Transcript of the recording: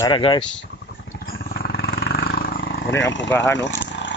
Tara guys. Muna ang pugahan, oh.